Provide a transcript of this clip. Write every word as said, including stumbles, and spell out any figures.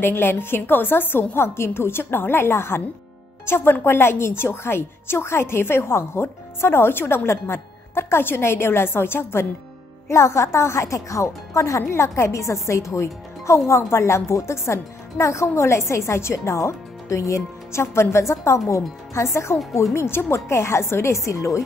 Đánh lén khiến cậu rớt xuống hoàng kim thủ trước đó lại là hắn. Trác Vân quay lại nhìn Triệu Khải, Triệu Khải thấy vậy hoảng hốt, sau đó chủ động lật mặt. Tất cả chuyện này đều là do Trác Vân, là gã ta hại Thạch Hạo, còn hắn là kẻ bị giật dây thôi. Hồng Hoàng và Lam Vũ tức giận, nàng không ngờ lại xảy ra chuyện đó. Tuy nhiên, Trác Vân vẫn rất to mồm, hắn sẽ không cúi mình trước một kẻ hạ giới để xin lỗi.